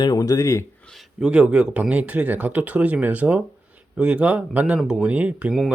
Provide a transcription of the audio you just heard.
원자들이 여기하고 여기하고 방향이 틀리잖아요. 각도 틀어지면서 여기가 만나는 부분이 빈 공간.